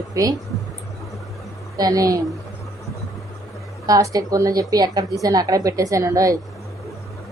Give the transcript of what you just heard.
చెప్పి, కానీ కాస్ట్ ఎక్కువ ఉందని చెప్పి ఎక్కడ తీసాను అక్కడే పెట్టేశానండి.